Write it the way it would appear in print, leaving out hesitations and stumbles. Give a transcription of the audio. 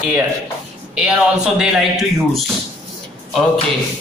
Air. Air also they like to use. Okay.